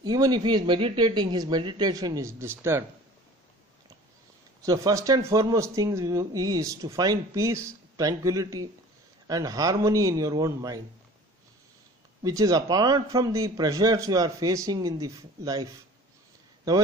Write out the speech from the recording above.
Even if he is meditating, his meditation is disturbed. So first and foremost thing is to find peace, tranquility and harmony in your own mind, which is apart from the pressures you are facing in the life. Now.